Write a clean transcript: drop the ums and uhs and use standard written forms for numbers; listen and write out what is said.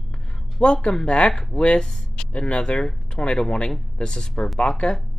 Welcome back with another tornado warning. This is for Baca,